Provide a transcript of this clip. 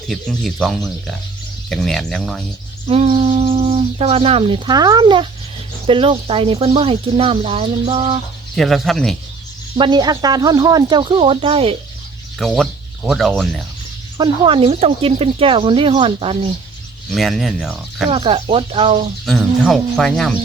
ทิตย์บางทีสองมื้อก็จังแหนนจังน้อย แต่ว่าน้ำนี่ถามเนี่ยเป็นโรคไตนี่เพิ่นบ่ให้กินน้ำหลายแมันบ่ เที่ยละซ้ำนี่ บัดนี้อาการร้อนๆเจ้าคืออดได้ ก็อดอดเอาเนี่ย ร้อนๆนี่มันต้องกินเป็นแก้วมันที่ร้อนปานนี้ แม่นเนี่ยเนาะคัน แต่ว่าก็อดเอา เออเฮาพยายาม